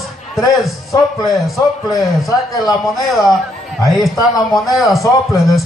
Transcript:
3, sople, sople, saque la moneda. Ahí está la moneda, sople.